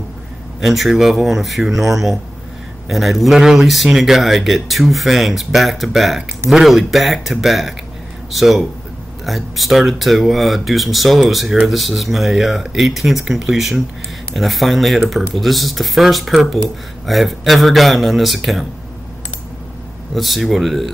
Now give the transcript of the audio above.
Entry level and a few normal. And I literally seen a guy get two fangs back to back. Literally back to back. So I started to do some solos here. This is my 18th completion, and I finally hit a purple. This is the first purple I have ever gotten on this account. Let's see what it is.